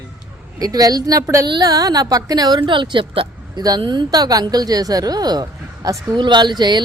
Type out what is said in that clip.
ఇటు వెళ్తున్నప్పుడల్లా నా పక్కన ఎవరుంటే వాళ్ళకి చెప్తా, ఇదంతా ఒక అంకుల్ చేశారు, ఆ స్కూల్ వాళ్ళు చేయలేదు.